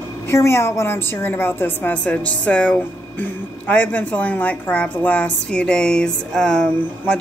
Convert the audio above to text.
Hear me out when I'm sharing about this message. So I have been feeling like crap the last few days. My